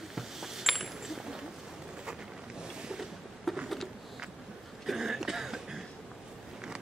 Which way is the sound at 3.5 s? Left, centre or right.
Centre.